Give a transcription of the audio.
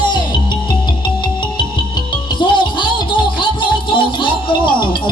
สู้เขาสู้เขาพระองค์สู้เขา ระหว่าง